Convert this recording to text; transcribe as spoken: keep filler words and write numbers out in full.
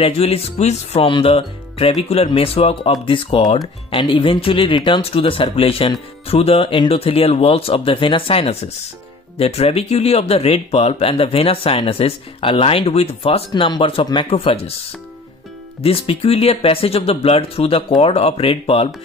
Gradually squeezed from the trabecular meshwork of this cord and eventually returns to the circulation through the endothelial walls of the venous sinuses. The trabeculae of the red pulp and the venous sinuses are lined with vast numbers of macrophages. This peculiar passage of the blood through the cord of red pulp